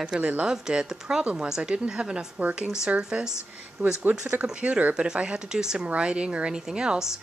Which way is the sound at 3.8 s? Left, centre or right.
Right.